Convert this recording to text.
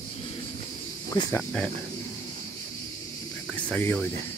Questa è questa che io vedete.